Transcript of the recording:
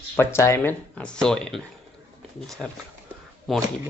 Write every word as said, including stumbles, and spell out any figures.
પચાસ એમએલ, આ સો એમએલ મોટી.